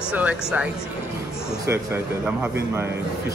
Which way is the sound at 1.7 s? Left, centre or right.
Centre.